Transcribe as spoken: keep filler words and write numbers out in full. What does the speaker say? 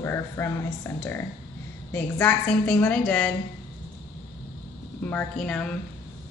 From my center. The exact same thing that I did, marking them.